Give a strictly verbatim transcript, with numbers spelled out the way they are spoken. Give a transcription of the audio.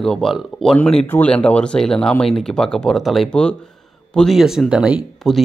Gopal. One minute rule என்ற வரிசையில் நாம் இன்றைக்கி பார்க்க போகிற தலைப்பு புதிய சிந்தனை, புதிய.